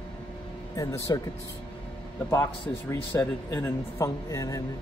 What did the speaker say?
And the circuits, the box is resetted and in